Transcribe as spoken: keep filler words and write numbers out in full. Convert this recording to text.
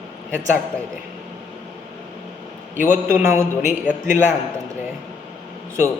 ಹೆಚ್ಚಾಗ್ತಾ ಇದೆ. ಇವತ್ತು ನಾವು ಧ್ವನಿ ಎತ್ತಲಿಲ್ಲ ಅಂತಂದರೆ ಸೊ.